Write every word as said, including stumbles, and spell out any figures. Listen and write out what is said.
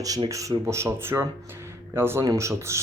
İçindeki suyu boşaltıyorum. Birazdan yumuşatacağım.